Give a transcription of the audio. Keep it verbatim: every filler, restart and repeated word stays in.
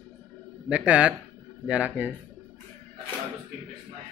Dekat jaraknya. Bagus.